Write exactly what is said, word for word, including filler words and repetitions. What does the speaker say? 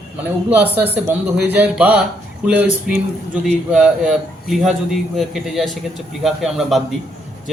মানে ওগুলো আস্তে আস্তে বন্ধ হয়ে যায়, বা খুলে ওই স্প্লিন যদি, প্লিহা যদি কেটে যায়, সেক্ষেত্রে প্লিহাকে আমরা বাদ দিই।